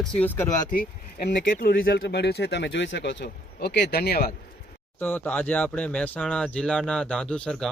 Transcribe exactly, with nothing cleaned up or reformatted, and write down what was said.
Use કરવાથી એમને કેટલું રિઝલ્ટ મળ્યું છે તમે જોઈ શકો છો. ઓકે, ધન્યવાદ. તો તો આજે આપણે મહેસાણા જિલ્લાના ધાંધુસર ગામ.